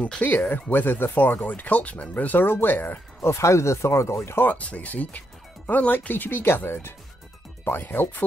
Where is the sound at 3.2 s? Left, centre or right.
Left.